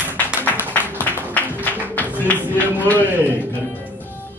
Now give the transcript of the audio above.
CCM oye! Karibu.